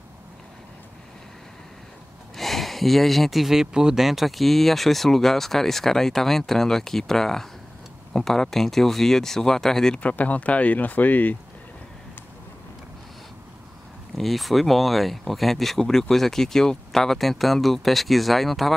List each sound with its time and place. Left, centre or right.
2.3 s speech: centre
9.9 s speech: left
14.1 s speech: centre